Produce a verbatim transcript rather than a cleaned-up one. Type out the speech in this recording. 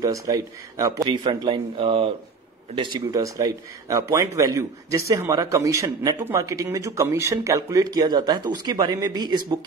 Right, three frontline distributors, right, point value, जिससे हमारा commission, network marketing में जो कमीशन कैलकुलेट किया जाता है, तो उसके बारे में भी इस बुक।